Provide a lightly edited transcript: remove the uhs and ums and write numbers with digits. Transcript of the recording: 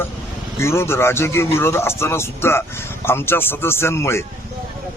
विरोध, राजकीय विरोध असताना सुद्धा आमच्या सदस्यांमुळे.